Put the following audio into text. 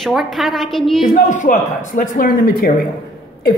Shortcut I can use? There's no shortcuts. Let's learn the material. If